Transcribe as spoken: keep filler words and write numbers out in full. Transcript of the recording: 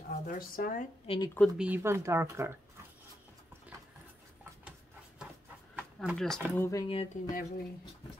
Other side, and it could be even darker. I'm just moving it in every